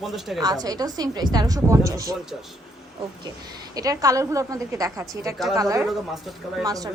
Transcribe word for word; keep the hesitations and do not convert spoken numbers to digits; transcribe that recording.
পঞ্চাশ টাকা। আচ্ছা, এটাও সেম প্রাইস তেরোশো পঞ্চাশ। পঞ্চাশ। ওকে, এটার কালারগুলো আপনাদেরকে দেখাচ্ছি। এটা একটা colour, mustard colour. Mustard.